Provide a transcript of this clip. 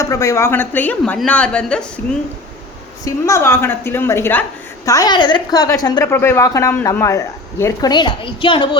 பிரபை வாகனத்திலையும் மன்னார் வந்து சிம்ம வாகனத்திலும் வருகிறார். தாயார் எதற்காக சந்திரபிரபை வாகனம்? நம்ம ஏற்கனவே நிறைய அனுபவம்.